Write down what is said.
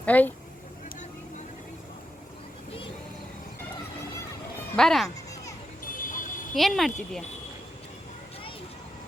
ಏಯ್ ಬಾರ, ಏನು ಮಾಡ್ತಿದ್ಯಾ?